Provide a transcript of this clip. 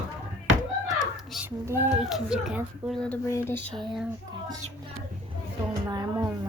Şimdi ikinci kat. Burada da böyle şeyler var kardeşim. Donlar monlar.